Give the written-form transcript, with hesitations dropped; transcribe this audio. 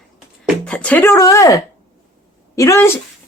재료를 이런